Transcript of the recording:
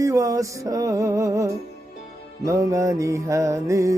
미워서 멍하니 하늘.